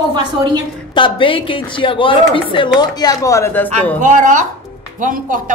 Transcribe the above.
Vassourinha. Tá bem quentinho agora, pincelou. E agora, Dastor? Agora, ó, vamos cortar.